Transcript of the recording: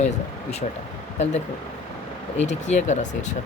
হয়ে যায় বিষয়টা। তাহলে দেখো, এইটা কি আকার আছে এর সাথে?